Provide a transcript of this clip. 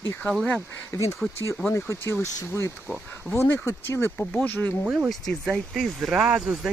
І Халев, вони хотіли швидко. Вони хотіли по Божої милості зайти зразу.